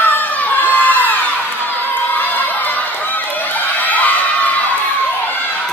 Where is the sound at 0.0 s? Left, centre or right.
Left.